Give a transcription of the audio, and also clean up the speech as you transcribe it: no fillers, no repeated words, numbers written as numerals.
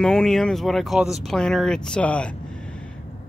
Ammonium is what I call this planter. It's